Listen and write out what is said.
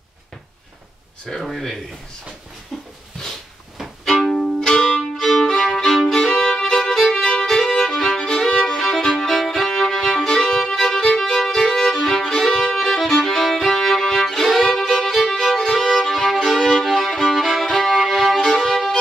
Sail away, ladies.